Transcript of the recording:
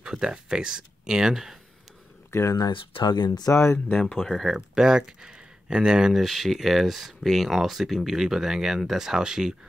Put that face in. Get a nice tug inside, then put her hair back. And then there she is, being all Sleeping Beauty. But then again, that's how she